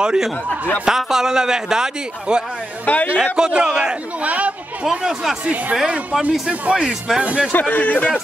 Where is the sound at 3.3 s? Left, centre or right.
Centre.